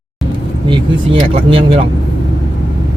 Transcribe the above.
นี่คือสี่แยกหลักเมืองพี่น้อง